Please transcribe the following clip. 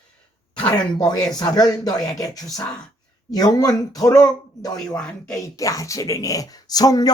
다른 보혜사를 너에게 주사 영원토록 너희와 함께 있게 하시리니 성령.